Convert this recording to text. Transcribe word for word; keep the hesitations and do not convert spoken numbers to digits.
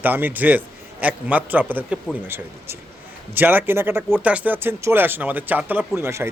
দামি ড্রেস একমাত্র আপনাদেরকে পূর্ণিমা শাড়ি দিচ্ছি। যারা কেনাকাটা করতে আসতে যাচ্ছেন, চলে আসুন আমাদের চারতলা পূর্ণিমা শাড়ি।